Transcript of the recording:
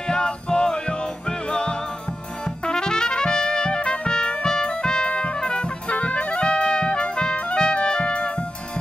Ja twoją była.